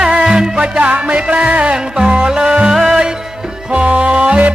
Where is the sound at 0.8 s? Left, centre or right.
Right.